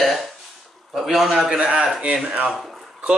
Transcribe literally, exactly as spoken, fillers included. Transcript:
But we are now gonna add in our